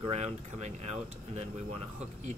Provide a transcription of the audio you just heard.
Ground coming out, and then we want to hook each